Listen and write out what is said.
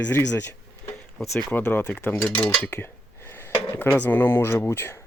Зрізати оцей квадратик там, де болтики. Якраз воно може бути.